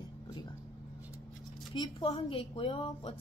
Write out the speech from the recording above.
뿌리가. 비포 한 개 있고요.